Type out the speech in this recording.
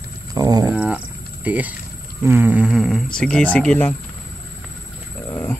Oo. Na tiis. Sige, sige lang.